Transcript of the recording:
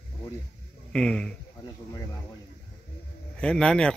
Khulia. Khano somuleba akholele. Nani?